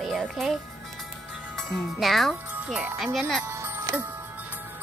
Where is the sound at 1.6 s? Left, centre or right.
Centre.